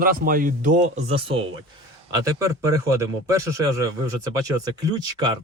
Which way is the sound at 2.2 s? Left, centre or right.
Centre.